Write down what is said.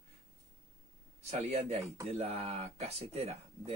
Salían de ahí, de la casetera, de